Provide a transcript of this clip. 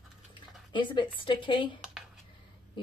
It's a bit sticky. You